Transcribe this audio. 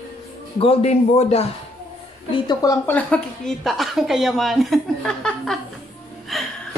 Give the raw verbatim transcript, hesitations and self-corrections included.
Golden Buddha. Dito ko lang pala makikita ang kayamanan.